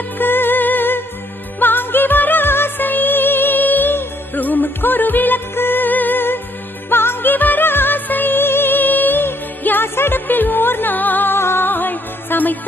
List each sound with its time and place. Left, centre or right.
0.2 s music: left
11.3 s music: left